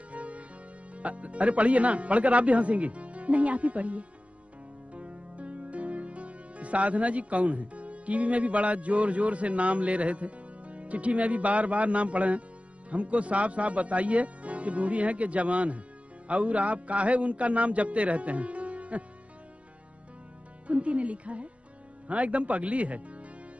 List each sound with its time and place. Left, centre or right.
0.1 s music: right
0.9 s speech: right
20.6 s speech: right